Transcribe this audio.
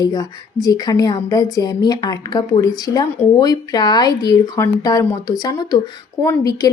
যেখানে আমরা জ্যামে আটকা পড়েছিলাম ওই প্রায় 1.5 ঘন্টার মতো, জানো তো, কোন বিকেল।